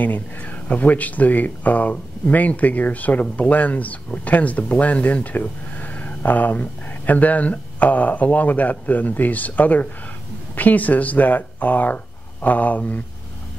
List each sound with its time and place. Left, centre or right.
0.0 s speech: left